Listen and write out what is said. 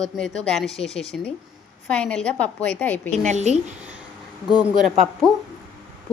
కొత్తిమీరతో గార్నిష్ చేసేసింది. ఫైనల్గా పప్పు అయితే అయిపోయింది. ఫైనల్లీ గోంగూర పప్పు.